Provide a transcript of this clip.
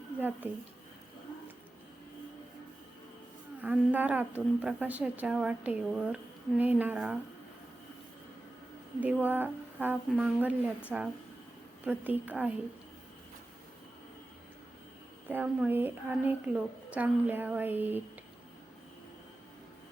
जाते. अंधारातून प्रकाशाच्या वाटेवर नेणारा दिवा हा मांगल्याचा प्रतीक आहे. त्यामुळे अनेक लोक चांगल्या वाईट.